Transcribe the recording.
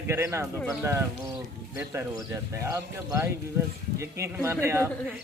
करे ना तो बंदा वो बेहतर हो जाता है। आपके भाई भी बस यकीन माने आप।